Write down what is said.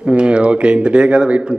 Okay, இந்த டேக்காக தான் wait.